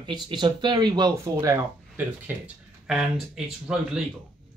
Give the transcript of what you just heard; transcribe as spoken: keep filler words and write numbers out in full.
It's, it's a very well thought out bit of kit, and it's road legal.